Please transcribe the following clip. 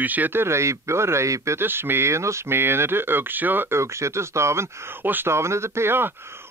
Etter reipet, og reipet etter smeden, og smeden etter øksa, og øksa etter staven, og staven etter PA.